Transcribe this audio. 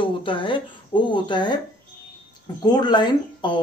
होता है वो होता है कोड लाइन।